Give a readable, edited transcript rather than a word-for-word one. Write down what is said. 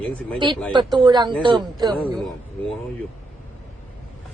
ยังสิมา ปิดประตูดังเติมเติมอยู่ หัวเฮาอยู่